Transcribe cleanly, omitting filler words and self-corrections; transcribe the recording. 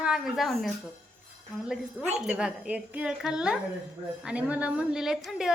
आम्ही जाऊन येतो. मग लगेच उठले बघा, एक केळ खाल्लं आणि मला म्हणलेले थंडी.